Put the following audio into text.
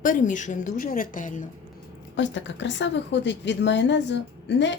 Перемішуємо дуже ретельно. Ось така краса виходить від майонезу, не